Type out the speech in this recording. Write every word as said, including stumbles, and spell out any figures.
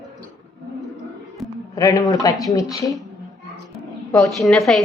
రెండు మూడు పచ్చిమిర్చి, ఒక చిన్న సైజు.